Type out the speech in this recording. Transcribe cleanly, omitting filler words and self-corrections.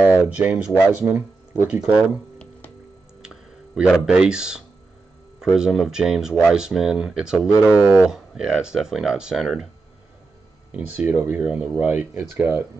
James Wiseman rookie card. We got a base Prizm of James Wiseman. It's a little, yeah, it's definitely not centered. You can see it over here on the right. It's got